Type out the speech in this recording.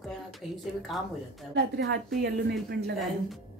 कहीं से भी काम हो जाता है। तेरे हाथ पे yellow nail paint लगा दूं।